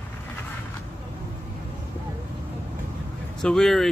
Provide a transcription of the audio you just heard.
So we're